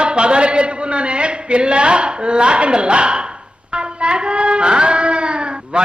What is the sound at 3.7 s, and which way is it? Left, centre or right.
Music, right.